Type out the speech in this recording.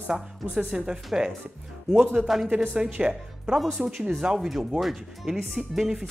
Os 60 FPS. Um outro detalhe interessante é, para você utilizar o Video Board, ele se beneficia